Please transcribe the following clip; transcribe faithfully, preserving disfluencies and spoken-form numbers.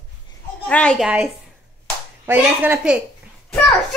All right, guys. What are you guys gonna pick?